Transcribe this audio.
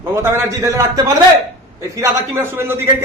মমতা ব্যানার্জি ঢেলে রাখতে পারবে এই ফিরহাদ হাকিমের শুভেন্দু অধিকারীকে?